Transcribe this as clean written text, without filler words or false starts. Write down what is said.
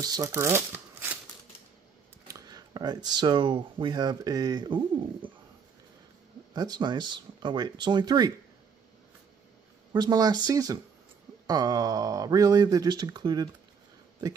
Sucker up. All right, so we have a, ooh, that's nice. Oh wait, it's only 3. Where's my last season? Aw, really? They just included, they